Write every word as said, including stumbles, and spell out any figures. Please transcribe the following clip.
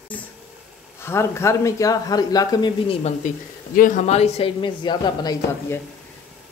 हर घर में क्या, हर इलाके में भी नहीं बनती, ये हमारी साइड में ज़्यादा बनाई जाती है।